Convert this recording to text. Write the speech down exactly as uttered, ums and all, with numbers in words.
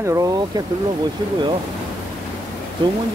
이렇게 둘러보시고요. 주문.